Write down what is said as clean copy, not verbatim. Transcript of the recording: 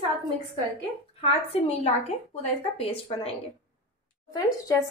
साथ मिक्स करके हाथ से मिला के पूरा इसका पेस्ट बनाएंगे। फ्रेंड्स, जैसा।